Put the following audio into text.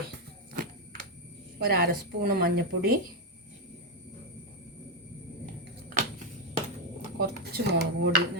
ഒരു അര സ്പൂണ് മഞ്ഞൾപ്പൊടി, കുറച്ച് മുളക് പൊടി.